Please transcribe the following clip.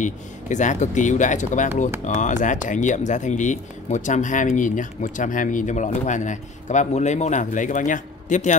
Cái giá cực kỳ ưu đãi cho các bác luôn. Đó, giá trải nghiệm, giá thanh lý 120.000 nhá, 120.000 cho một lọ nước hoa này. Các bác muốn lấy mẫu nào thì lấy các bác nhá. Tiếp theo.